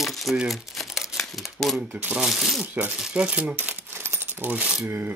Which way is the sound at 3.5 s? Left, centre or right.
Right.